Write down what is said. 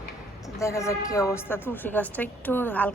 তো দেখা যাক কি অবস্থা। তুলসী গাছটা একটু হালকা।